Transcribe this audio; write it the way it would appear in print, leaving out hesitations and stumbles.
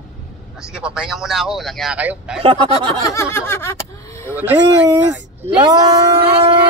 Sige, papahinga muna ako. Walang iya kayo. Please like.